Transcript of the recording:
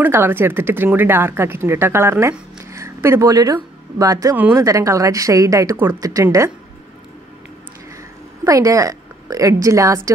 Colour ചേർത്തിട്ട് ഇത്തിരി കൂടി ഡാർക്ക് ആക്കിയിട്ടുണ്ട് കേട്ടോ കളറിനെ. അപ്പോൾ ഇതുപോലൊരു ഭാഗത്ത് മൂന്ന് തരം കളറായിട്ട് ഷെയ്ഡായിട്ട് കൊടുത്തിട്ടുണ്ട്. അപ്പോൾ അതിന്റെ എഡ്ജ് ലാസ്റ്റ്.